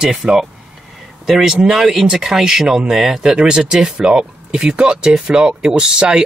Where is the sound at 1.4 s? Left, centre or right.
Centre.